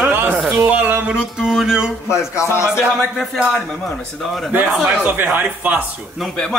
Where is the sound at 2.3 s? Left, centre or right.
Left.